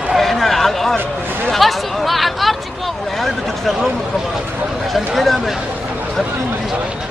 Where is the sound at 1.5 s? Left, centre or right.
Centre.